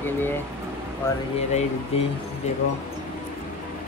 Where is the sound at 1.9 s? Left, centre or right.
Left.